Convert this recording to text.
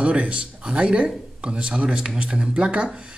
Al aire, condensadores que no estén en placa.